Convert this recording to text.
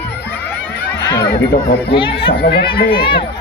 วันนี้ต้องขอบคุณสารวัตรเล่ครับ